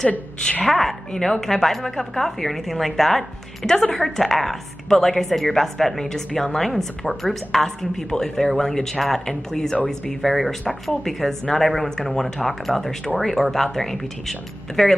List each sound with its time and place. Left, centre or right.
0.4 s a woman's voice: left
0.7 s a woman's voice: centre
10.3 s a woman's voice: centre